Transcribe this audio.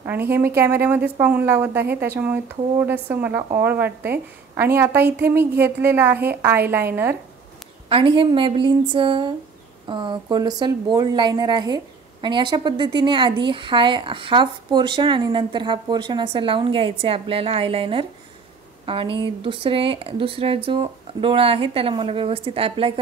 आणि हे मी कॅमेऱ्यामध्येच पाहून लावत आहे, त्याच्यामुळे थोडंसं मला ऑड वाटतंय. आणि आता इथे मी घेतलेलं आहे आयलायनर आणि हे मेबलिनचं colossal bold liner आहे. आणि अशा पद्धतीने आधी हाफ पोर्शन आणि नंतर हाफ पोर्शन असं लावून घ्यायचं आहे आपल्याला आयलायनर. आणि दुसरे जो डोळा आहे त्याला मला व्यवस्थित अप्लाय.